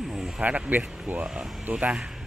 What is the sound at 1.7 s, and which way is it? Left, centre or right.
Speech, right.